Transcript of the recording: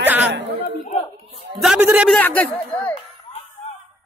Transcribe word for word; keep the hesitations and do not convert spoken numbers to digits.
जा भितर ये, भितर आकाश.